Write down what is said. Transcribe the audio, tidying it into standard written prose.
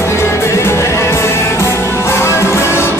I will.